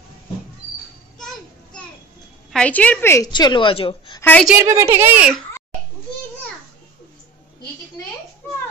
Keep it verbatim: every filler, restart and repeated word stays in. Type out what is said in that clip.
High chair पे चलो आ जाओ, हाई चेयर पे बैठेगा ये। ये कितने?